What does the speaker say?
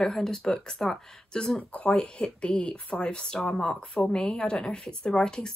Hunter's books that doesn't quite hit the 5-star mark for me. I don't know if it's the writing.